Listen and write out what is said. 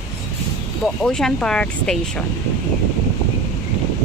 Ocean Park Station. Ayan.